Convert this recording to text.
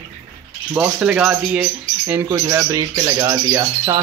Box लगा दिए, इनको जो है ब्रीड पे लगा दिया। साथ।